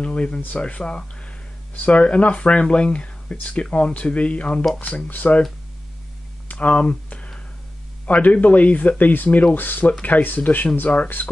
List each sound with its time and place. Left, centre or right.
0.0 s speech: centre
6.5 s a sound: left
8.1 s speech: left